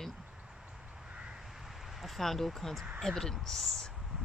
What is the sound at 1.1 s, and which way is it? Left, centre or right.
Crow, centre.